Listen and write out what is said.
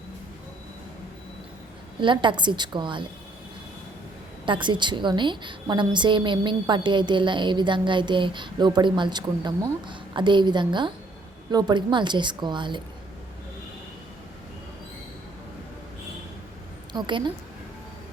ఇలా టక్స్ ఇచ్చుకోవాలి. టక్స్ ఇచ్చుకొని మనం సేమ్ ఎమ్మింగ్ పట్టి అయితే ఎలా ఏ విధంగా అయితే లోపలికి మలుచుకుంటామో అదే విధంగా లోపలికి మలిచేసుకోవాలి. ఓకేనా?